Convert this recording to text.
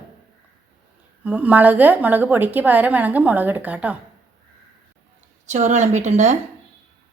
മുളക് പൊടിക്ക് പകരം വേണമെങ്കിൽ മുളക് എടുക്കാം കേട്ടോ. ചോറ് വിളമ്പിയിട്ടുണ്ട്.